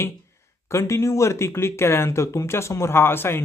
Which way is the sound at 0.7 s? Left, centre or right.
Left.